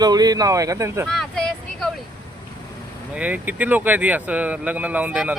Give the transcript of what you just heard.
गवळी नाव आहे का त्यांचं? हा, जयश्री गवळी. मग हे किती लोक आहेत ही असं लग्न लावून देणार?